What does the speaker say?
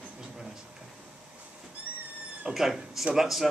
Wasn't very nice. Okay, so that's.